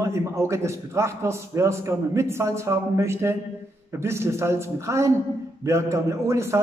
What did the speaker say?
Im Auge des Betrachters, wer es gerne mit Salz haben möchte, ein bisschen Salz mit rein, wer gerne ohne Salz.